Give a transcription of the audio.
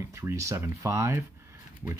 375, which